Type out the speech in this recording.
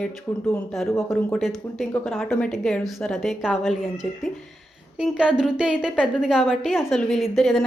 ఏడ్చుకుంటూ ఉంటారు. ఒకరు ఇంకోటి ఎత్తుకుంటే ఇంకొకరు ఆటోమేటిక్గా ఏడుస్తారు, అదే కావాలి అని చెప్పి. ఇంకా ధృతి అయితే పెద్దది కాబట్టి అసలు వీళ్ళిద్దరు ఏదైనా